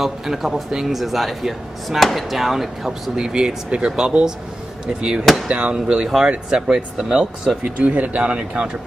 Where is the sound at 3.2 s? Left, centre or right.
Centre.